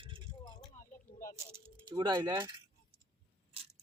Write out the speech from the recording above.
ചൂടായില്ലേ?